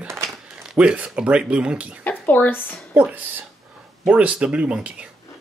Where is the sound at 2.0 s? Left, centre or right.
Left.